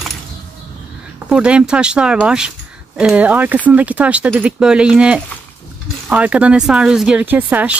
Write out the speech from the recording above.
Burada hem taşlar var. Arkasındaki taş da dedik böyle yine arkadan esen rüzgarı keser.